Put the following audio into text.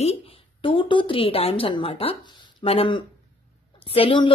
2 to 3 times అనమాట. మనం సెలూన్లో.